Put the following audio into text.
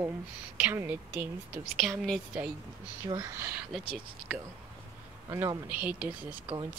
Cabinet things, those cabinets that you, let's just go. I know I'm gonna hate this. Let's go inside.